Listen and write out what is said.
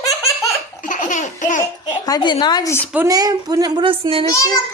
Hadi Naciş bu ne? Bu ne? Burası neresi?